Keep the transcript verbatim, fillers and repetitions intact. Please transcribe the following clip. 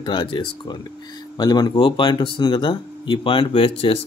Draw చేసుకోండి. మళ్ళీ మనకు ఓ పాయింట్ వస్తుంది కదా, ఈ పాయింట్ బేస్ చేసుకు.